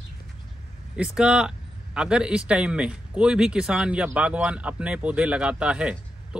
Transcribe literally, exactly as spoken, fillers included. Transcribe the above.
इसका अगर इस टाइम में कोई भी किसान या बागवान अपने पौधे लगाता है तो।